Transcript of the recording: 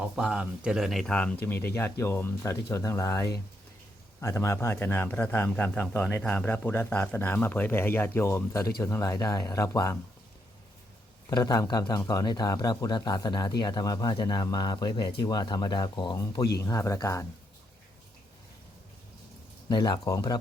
อความเจริญในธรรมจะมีแต่ญาติโยมสาธุชนทั้งหลาย อาตมาภาพจะนำพระธรรมคำสั่งสอนในทางพระพุทธศาสนามาเผยแผ่ให้ญาติโยมสาธุชนทั้งหลายได้รับฟัง พระธรรมคำสั่งสอนในทางพระพุทธศาสนาที่อาตมาภาพจะนำมาเผยแผ่ชื่อว่าธรรมดาของผู้หญิง5ประการ ในหลักของพระ